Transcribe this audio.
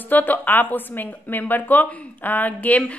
दोस्तों, तो आप उस मेंबर को गेम।